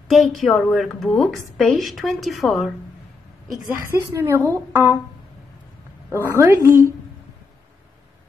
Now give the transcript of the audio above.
Take your workbooks, page 24. Exercice numéro 1. Relis.